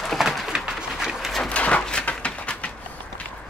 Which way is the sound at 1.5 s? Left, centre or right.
Left.